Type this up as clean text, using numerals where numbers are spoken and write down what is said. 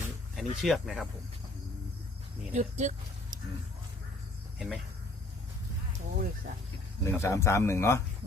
อันนี้เชือกนะครับผม นี่นะ หยุดจึก เห็นไหม โอ้ยสาม 1331เนาะ